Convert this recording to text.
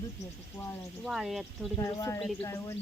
वाळल्यात थोडी थोडी सुकली बी.